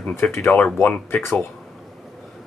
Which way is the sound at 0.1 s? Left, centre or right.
Left.